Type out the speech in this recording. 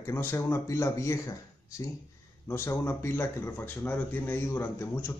Que no sea una pila vieja, ¿sí? No sea una pila que el refaccionario tiene ahí durante mucho